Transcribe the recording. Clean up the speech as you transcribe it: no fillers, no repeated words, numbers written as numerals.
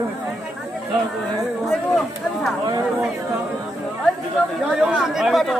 야, 여기서.